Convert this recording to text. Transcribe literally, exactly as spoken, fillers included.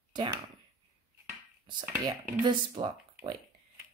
down. So yeah, this block, wait.